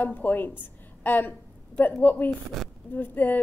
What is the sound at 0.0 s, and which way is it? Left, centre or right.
A woman's voice, left.